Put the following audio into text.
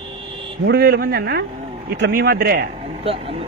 3000 మంది అన్న ఇట్లా మీ మధ్యే. అంతా.